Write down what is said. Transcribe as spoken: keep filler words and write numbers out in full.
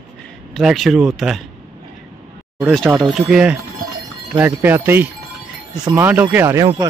Track शुरू होता है। थोड़े स्टार्ट हो चुके हैं। ट्रैक पे आते ही सामान ढोके आ रहे हैं ऊपर।